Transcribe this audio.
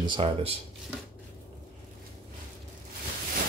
Inside this.